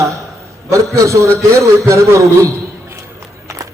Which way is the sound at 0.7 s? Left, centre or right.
Right.